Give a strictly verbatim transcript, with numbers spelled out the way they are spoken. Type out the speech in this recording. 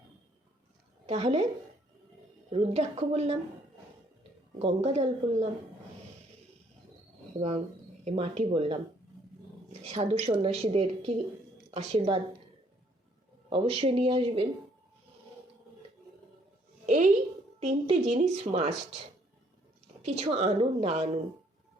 তাহলে রুদ্রাক্ষ বললাম, গঙ্গা জল বললাম এবং মাটি বললাম। সাধু সন্ন্যাসীদের কি আশীর্বাদ অবশ্যই নিয়ে আসবেন। এই তিনটে জিনিস মাস্ট, কিছু আনুন না আনুন।